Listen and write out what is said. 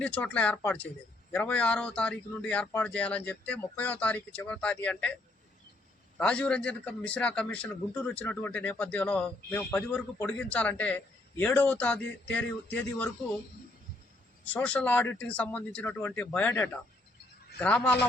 చోట్ల ఏర్పాటు చేయలేదు. 26వ తారీఖు నుండి ఏర్పాటు చేయాలని చెప్తే 30వ తారీఖు చివరి తేదీ అంటే రాజీవ్ రంజన్ మిశ్రా కమిషన్ గుంటూరు వచ్చినటువంటి నేపథ్యంలో మేము 10 వరకు పొడిగించాలంటే 7వ తేదీ వరకు సోషల్ ఆడిట్కి సంబంధించినటువంటి బయోడేటా గ్రామాల్లో.